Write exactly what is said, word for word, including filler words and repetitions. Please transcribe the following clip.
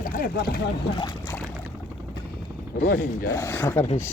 Rohingya. Sucker fish.